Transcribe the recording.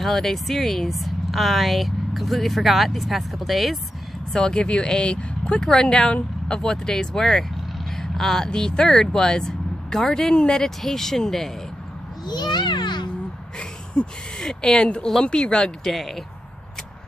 Holiday series. I completely forgot these past couple days, so I'll give you a quick rundown of what the days were. The third was Garden Meditation Day. Yeah! And Lumpy Rug Day.